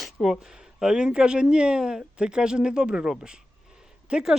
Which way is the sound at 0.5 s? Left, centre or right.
Centre.